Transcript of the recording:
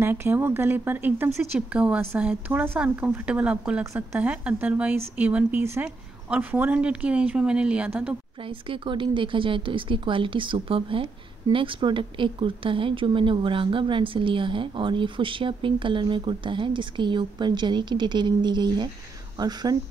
नेक है वो गले पर एकदम से चिपका हुआ सा है, थोड़ा सा अनकंफर्टेबल आपको लग सकता है, otherwise A1 piece है और 400 की रेंज में मैंने लिया था। तो प्राइस के अकॉर्डिंग देखा जाए तो इसकी क्वालिटी सुपर्ब है। नेक्स्ट प्रोडक्ट एक कुर्ता है जो मैंने वरांगा ब्रांड से लिया है और ये fuchsia pink colour में कुर्ता है जिसके योक पर जरी की डिटेलिंग दी गई है और फ्रंट।